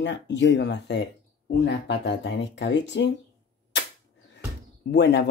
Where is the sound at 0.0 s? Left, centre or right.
Left.